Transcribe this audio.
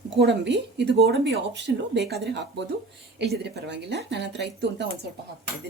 ಗೋಡಂಬಿ, ಇದು ಗೋಡಂಬಿ ಆಪ್ಷನಲ್ಲು, ಬೇಕಾದರೆ ಹಾಕ್ಬೋದು, ಇಲ್ದಿದ್ರೆ ಪರವಾಗಿಲ್ಲ. ನನ್ನ ಹತ್ರ ಇತ್ತು ಅಂತ ಒಂದು ಸ್ವಲ್ಪ ಹಾಕ್ತಾ ಇದ್ದೀನಿ.